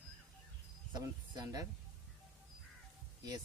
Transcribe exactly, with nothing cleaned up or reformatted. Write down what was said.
Seventh standard. A.